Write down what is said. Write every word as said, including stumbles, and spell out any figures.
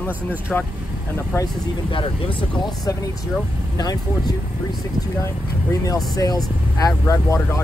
In this truck, and the price is even better. Give us a call, seven eight zero, nine four two, three six two nine, or email sales at redwater dot.